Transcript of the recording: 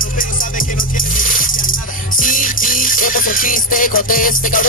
Pero sabe que no tiene de gracia nada. Sí, diremos un chiste, conteste, cabrón.